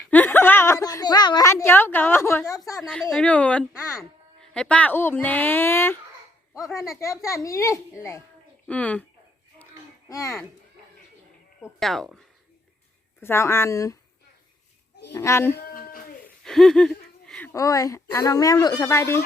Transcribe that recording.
ว่าท่านจบกับว่า จบซ้ำนั่นนี่ ให้ดูมัน อ่าน ให้ป้าอุ้มแน่ ว่าท่านน่ะจบซ้ำนี่นี่เลย อืม งาน เจ้าผู้สาวอัน อัน โอ้ยอ่ะน้องแมวลูกสบายดี